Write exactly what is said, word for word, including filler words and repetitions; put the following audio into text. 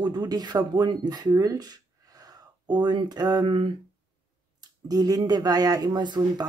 Wo du dich verbunden fühlst. Und ähm, die Linde war ja immer so ein Baum.